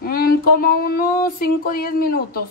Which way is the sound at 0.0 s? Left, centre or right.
Left.